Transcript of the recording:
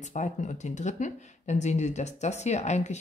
Zweiten und den dritten. Dann sehen Sie, dass das hier eigentlich